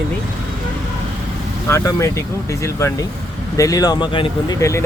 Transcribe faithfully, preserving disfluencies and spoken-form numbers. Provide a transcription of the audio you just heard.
ఇది automatic diesel బండి ఢిల్లీలో అమ్మకానికి ఉంది. ఢిల్లీ.